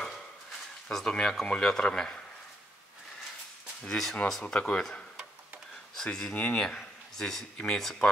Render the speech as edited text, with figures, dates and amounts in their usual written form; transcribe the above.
С двумя аккумуляторами. Здесь у нас вот такое вот соединение. Здесь имеется пара.